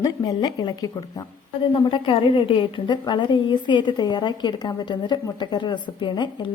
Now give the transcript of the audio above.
മെല്ലെ ഇളക്കി കൊടുക്കാം. അത് നമ്മുടെ കറി റെഡി ആയിട്ടുണ്ട്. വളരെ ഈസി ആയിട്ട് തയ്യാറാക്കിയെടുക്കാൻ പറ്റുന്നൊരു മുട്ടക്കറി റെസിപ്പിയാണ്.